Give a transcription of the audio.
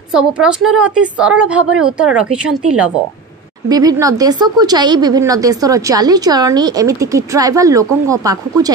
ସବୁ ପ୍ରଶ୍ନର ଅତି ସରଳ ଭାବରେ ଉତ୍ତର ରଖିଛନ୍ତି ଲବ। ବିଭିନ୍ନ ଦେଶକୁ ଯାଇ ବିଭିନ୍ନ ଦେଶର ଚାଲିଚଳଣି, ଏମିତିକି ଟ୍ରାଇବାଲ ଲୋକଙ୍କ ପାଖକୁ ଯାଇ।